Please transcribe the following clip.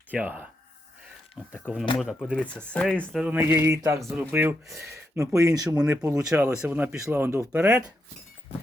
Тяга. От так воно можна подивитися з цієї сторони, я її так зробив. Ну, по-іншому не вийшло. Вона пішла он вперед.